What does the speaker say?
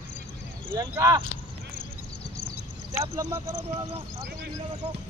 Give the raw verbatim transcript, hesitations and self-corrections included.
Priyanka, step लंबा करो थोड़ा सा, हाथों को ढीला रखो।